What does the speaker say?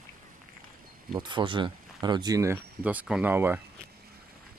Bo tworzy rodziny doskonałe.